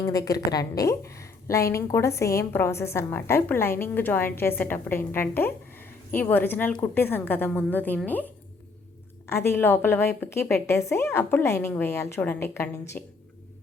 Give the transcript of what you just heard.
దగ్గరికి రండి. లైనింగ్ కూడా సేమ్ ప్రాసెస్ అనమాట. ఇప్పుడు లైనింగ్ జాయింట్ చేసేటప్పుడు ఏంటంటే ఈ ఒరిజినల్ కుట్టేసాం కదా ముందు, దీన్ని అది లోపల వైపుకి పెట్టేసి అప్పుడు లైనింగ్ వేయాలి. చూడండి ఇక్కడ నుంచి.